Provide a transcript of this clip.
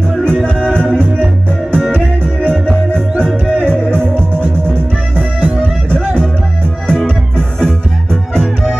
Olvidar a mi gente que vive en el extranjero.